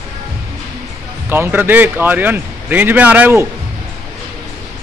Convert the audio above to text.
Counter देख Aryan, range में आ रहा है वो।